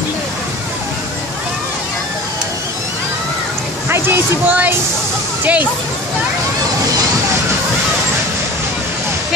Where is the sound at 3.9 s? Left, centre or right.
Right.